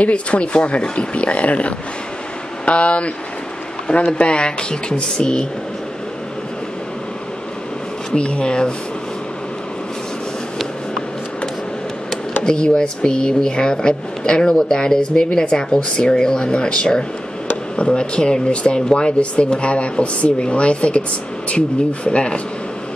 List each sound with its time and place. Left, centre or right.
0.0 s speech: left
8.1 s speech: left
12.4 s speech: left